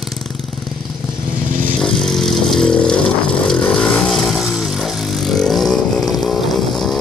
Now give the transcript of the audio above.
(no speech)